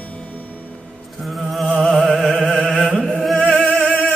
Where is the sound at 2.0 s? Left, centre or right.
Centre.